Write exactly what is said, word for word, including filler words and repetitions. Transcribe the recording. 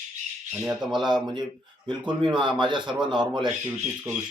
आणि आता मला म्हणजे बिलकुल मी मा- माझ्या सर्व नॉर्मल ॲक्टिव्हिटीज करू शकतो.